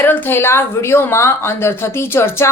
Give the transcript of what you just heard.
Viral થયેલા વિડીયોમાં અંદર થતી ચર્ચા.